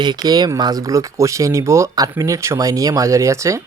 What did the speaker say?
ঢেকে মাছগুলোকে কষিয়ে নিব 8 মিনিট সময় নিয়ে মাঝারি আছে।